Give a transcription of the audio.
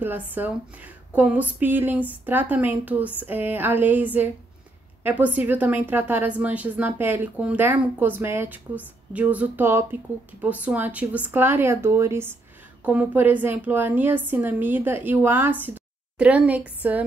Depilação, como os peelings, tratamentos a laser. É possível também tratar as manchas na pele com dermocosméticos de uso tópico, que possuam ativos clareadores, como por exemplo a niacinamida e o ácido tranexâmico.